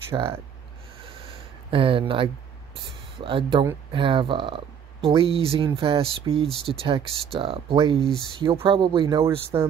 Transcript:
Chat. And I don't have blazing fast speeds to text Blaze. You'll probably notice them.